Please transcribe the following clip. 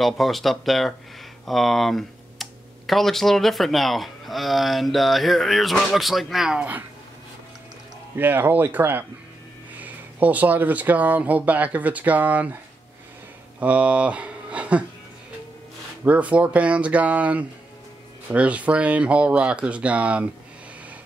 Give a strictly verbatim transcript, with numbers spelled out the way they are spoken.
I'll post up there. Um, car looks a little different now, and uh, here, here's what it looks like now. Yeah, holy crap. Whole side of it's gone, whole back of it's gone. Uh, rear floor pan's gone. There's the frame, whole rocker's gone.